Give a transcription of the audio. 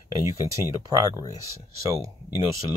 And you continue to progress. So, you know, salute.